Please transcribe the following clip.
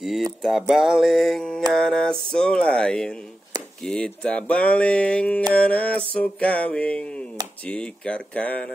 Kita baling ngana so lain, kita baling ngana so kaweng, cikar kana.